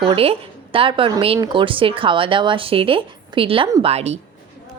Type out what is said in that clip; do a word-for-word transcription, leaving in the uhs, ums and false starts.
করে তারপর মেন কোর্সের খাওয়া দাওয়া সেরে ফিরলাম বাড়ি।